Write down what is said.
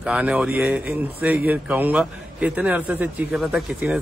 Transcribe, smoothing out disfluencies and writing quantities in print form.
कान है। और ये इनसे ये कहूंगा कि इतने अरसे से चीख रहा था, किसी ने।